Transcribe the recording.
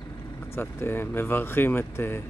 קצת מברכים את.